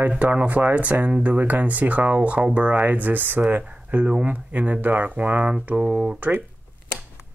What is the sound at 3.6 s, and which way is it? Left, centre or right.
Speech, centre.